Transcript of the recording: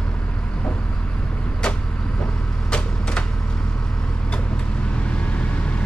(no speech)